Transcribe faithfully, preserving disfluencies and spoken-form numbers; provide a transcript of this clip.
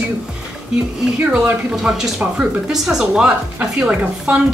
You, you, you hear a lot of people talk just about fruit, but this has a lot, I feel like, a fun